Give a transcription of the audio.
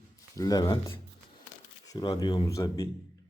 Levent. Şu radyomuza bir